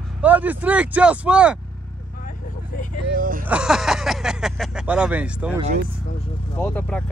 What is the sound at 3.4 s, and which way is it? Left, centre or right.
Speech, centre.